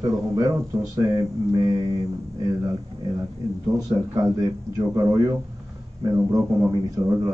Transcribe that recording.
De los bomberos. Entonces el entonces alcalde Joe Carollo me nombró como administrador de la